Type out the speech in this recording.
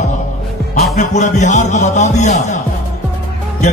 आपने पूरे बिहार को बता दिया। कि।